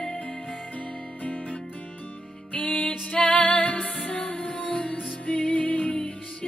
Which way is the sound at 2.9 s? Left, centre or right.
Left.